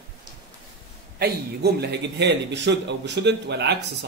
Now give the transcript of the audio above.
اي جملة هيجيبها لي ب should أو ب shouldn't والعكس.